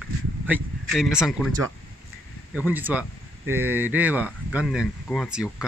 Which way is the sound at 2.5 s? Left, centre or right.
Centre.